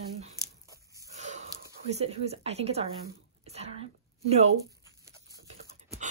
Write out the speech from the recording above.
Who is it? Who is it? I think it's RM. Is that RM? No.